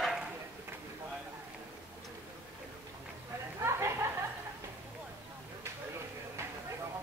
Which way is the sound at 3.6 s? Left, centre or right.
Right.